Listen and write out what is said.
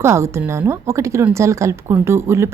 ఆగుతున్నాను. ఒకటికి 2 సార్లు కలుపుకుంటూ ఉల్లిపాయ.